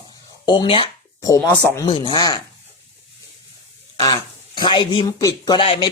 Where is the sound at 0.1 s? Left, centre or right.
Centre.